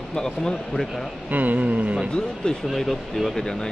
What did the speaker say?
まあ、若者これから、まあ、ずっと一緒の色っていうわけではない。